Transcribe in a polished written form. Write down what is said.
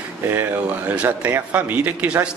Já tem a família que já está.